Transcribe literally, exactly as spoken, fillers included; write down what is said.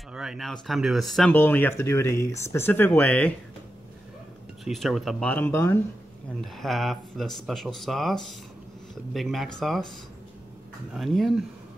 All right, now it's time to assemble, and you have to do it a specific way. So you start with the bottom bun and half the special sauce, the Big Mac sauce, an onion.